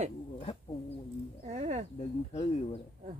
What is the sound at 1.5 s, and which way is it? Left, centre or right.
Speech, right.